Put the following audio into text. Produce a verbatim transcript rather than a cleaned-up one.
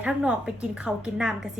ทางนอกไปกินข้าวกินน้ำก็สิ